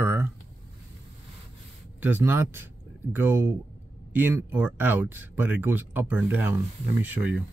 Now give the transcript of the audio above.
Mirror does not go in or out, but it goes up and down. Let me show you.